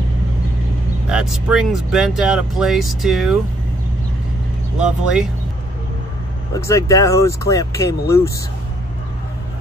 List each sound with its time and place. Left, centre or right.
1.0 s speech: centre
4.7 s speech: centre
6.5 s speech: centre